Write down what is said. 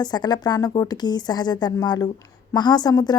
సకల ప్రాణకోటికి సహజ ధర్మాలు. మహాసముద్రాల.